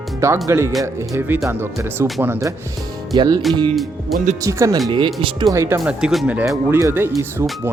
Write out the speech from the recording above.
ಡಾಗ್ಗಳಿಗೆ heavy ತಂದು ಹೋಗ್ತಾರೆ. Soup ಬೋನ್ ಅಂದರೆ ಈ ಒಂದು ಚಿಕನ್ನಲ್ಲಿ ಇಷ್ಟು ಐಟಮ್ನ ತೆಗೆದ್ಮೇಲೆ ಉಳಿಯೋದೇ ಈ ಸೂಪ್ ಬೋನ್.